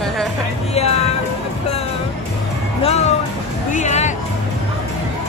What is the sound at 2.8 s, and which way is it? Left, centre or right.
Music, centre.